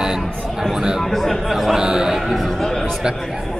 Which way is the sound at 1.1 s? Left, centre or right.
Centre.